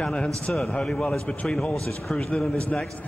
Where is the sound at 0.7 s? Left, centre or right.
Centre.